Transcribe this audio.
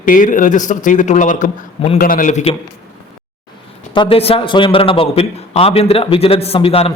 പേര് രജിസ്റ്റർ ചെയ്തിട്ടുള്ളവർക്കും മുൻഗണന ലഭിക്കും. തദ്ദേശ സ്വയംഭരണ വകുപ്പിൽ ആഭ്യന്തര വിജിലൻസ് സംവിധാനം.